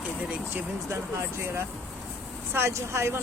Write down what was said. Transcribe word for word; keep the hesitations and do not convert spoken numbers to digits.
Ederek, cebimizden harcayarak sadece hayvan.